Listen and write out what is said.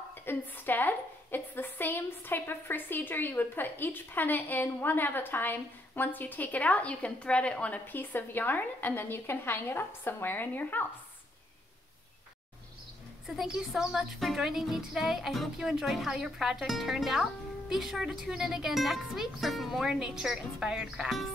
Instead, it's the same type of procedure. You would put each pennant in one at a time. Once you take it out, you can thread it on a piece of yarn, and then you can hang it up somewhere in your house. So thank you so much for joining me today. I hope you enjoyed how your project turned out. Be sure to tune in again next week for more nature-inspired crafts.